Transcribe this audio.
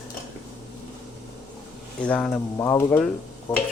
ഇതാണ് മാവുകൾ. കുറച്ച്.